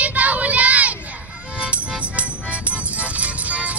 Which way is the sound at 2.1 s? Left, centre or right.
Right.